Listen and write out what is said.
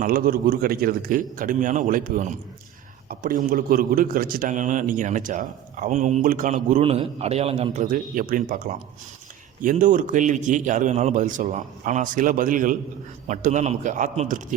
நல்லதொரு குரு கிடைக்கிறதுக்கு கடுமையான உழைப்பு வேணும். அப்படி உங்களுக்கு ஒரு குரு கிடைச்சிட்டாங்கன்னு நீங்கள் நினச்சா அவங்க உங்களுக்கான குருன்னு அடையாளம் காண்றது எப்படின்னு பார்க்கலாம். எந்த ஒரு கேள்விக்கு யார் வேணாலும் பதில் சொல்லலாம். ஆனால் சில பதில்கள் மட்டும்தான் நமக்கு ஆத்ம திருப்தி.